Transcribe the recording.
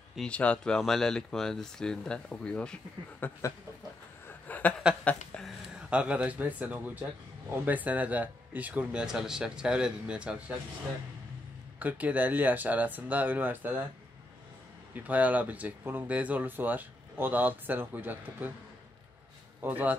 İnşaat ve amelelik mühendisliğinde okuyor. Arkadaş 5 sene okuyacak. 15 sene de iş kurmaya çalışacak, çevre edinmeye çalışacak. İşte 47-50 yaş arasında üniversitede bir pay alabilecek. Bunun teyzeoğlusu var. O da 6 sene okuyacak tıpı. O da.